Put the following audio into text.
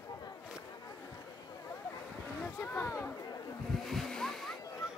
No sé.